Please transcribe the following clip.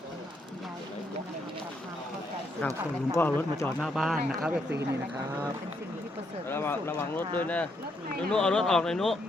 ย้ายที่นะคะปรับความเข้าใจ ครับลุงก็เอารถมาจอดหน้าบ้านนะครับ FC นี่นะครับ เป็นสิ่งที่ประเสริฐ ระวัง ที่สุด ระวังรถด้วยนะนุนุเอารถออกหน่อยนุ